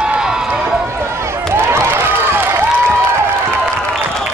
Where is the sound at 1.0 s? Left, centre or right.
Right.